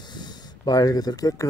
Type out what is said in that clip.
말 그대로 깨끗.